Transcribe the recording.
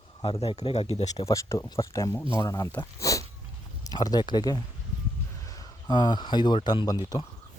ಅರ್ಧ ಎಕರೆಗೆ ಹಾಕಿದ್ದೆ ಅಷ್ಟೇ. ಫಸ್ಟ್ ಟೈಮು ನೋಡೋಣ ಅಂತ. ಅರ್ಧ ಎಕರೆಗೆ 5.5 ಟನ್ ಬಂದಿತ್ತು.